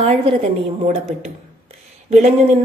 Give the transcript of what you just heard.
താഴ്വര തന്നെയും മൂടപ്പെട്ടു. വിളഞ്ഞുനിന്ന.